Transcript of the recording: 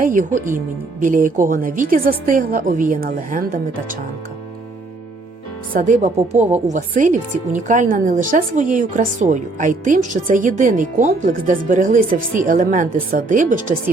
Його імені, біля якого навіки застигла овіяна легендами тачанка. Садиба Попова у Василівці унікальна не лише своєю красою, а й тим, що це єдиний комплекс, де збереглися всі елементи садиби з часів.